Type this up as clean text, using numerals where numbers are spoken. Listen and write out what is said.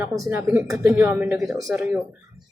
Akong sinabing ikkatenyo amin dagita usaryo.